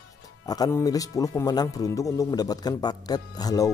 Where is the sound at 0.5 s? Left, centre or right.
Centre.